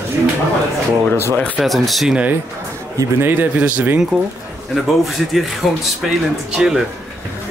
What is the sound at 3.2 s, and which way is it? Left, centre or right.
Speech, right.